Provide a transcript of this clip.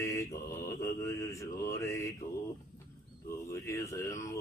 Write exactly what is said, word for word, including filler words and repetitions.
かかず受賞霊と独自専門。